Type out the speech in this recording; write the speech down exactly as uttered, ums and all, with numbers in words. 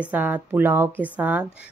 साथ, पुलाव के साथ।